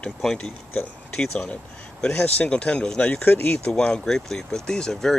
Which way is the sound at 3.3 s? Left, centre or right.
Left.